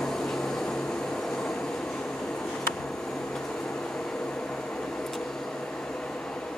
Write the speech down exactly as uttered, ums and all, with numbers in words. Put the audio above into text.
(no speech)